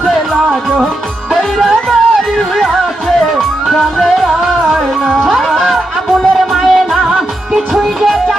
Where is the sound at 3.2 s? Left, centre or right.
Centre.